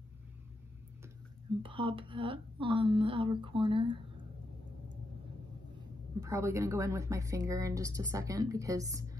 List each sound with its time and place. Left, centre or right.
1.6 s speech: centre
6.2 s speech: centre